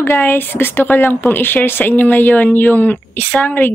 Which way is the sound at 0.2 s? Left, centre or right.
Left.